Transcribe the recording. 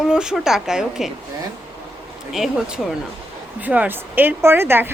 1600 টাকায়। ওকে, এ হচ্ছে ওড়না। ভিউয়ার্স, এরপরে দেখা।